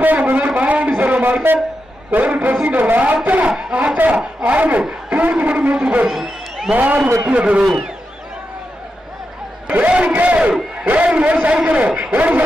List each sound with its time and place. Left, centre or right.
0.0 s a sound: right
2.0 s a man's voice: centre
6.1 s a sound: centre
6.7 s a man's voice: centre
7.6 s speech: centre
9.7 s a man's voice: centre